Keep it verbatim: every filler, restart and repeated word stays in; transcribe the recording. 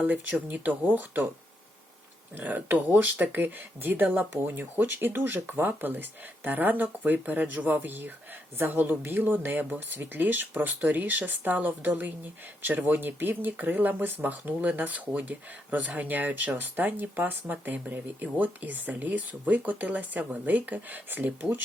В човні того, хто того ж таки діда Лапоню, хоч і дуже квапились, та ранок випереджував їх. Заголубіло небо, світліш, просторіше стало в долині, червоні півні крилами змахнули на сході, розганяючи останні пасма темряві, і от із-за лісу викотилося велике сліпуче.